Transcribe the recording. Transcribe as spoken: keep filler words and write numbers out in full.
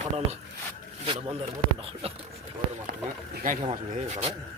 हटाउनु। বন্ধ। গাইঠা মাছ রে।